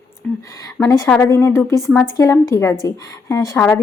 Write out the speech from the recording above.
মানে সারাদিনে 2 পিস মাছ খেলাম ঠিক আছে, হ্যাঁ সারাদিন।